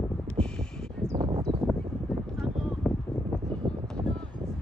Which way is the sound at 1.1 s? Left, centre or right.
Centre.